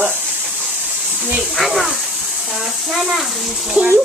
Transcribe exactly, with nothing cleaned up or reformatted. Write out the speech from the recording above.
Wait. Nana. Nana. Can you